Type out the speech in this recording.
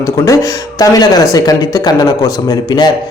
கொண்டு தமிழக அரசை கண்டித்து கண்டன கோஷம் எழுப்பினர்.